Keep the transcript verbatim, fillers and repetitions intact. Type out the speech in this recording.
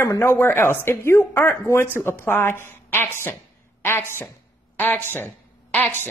Or nowhere else. If you aren't going to apply action, action, action, action.